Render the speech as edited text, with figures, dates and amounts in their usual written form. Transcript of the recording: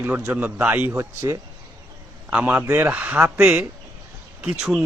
এগুলোর জন্য দায়ী হচ্ছে আমাদের হাতে কিছু।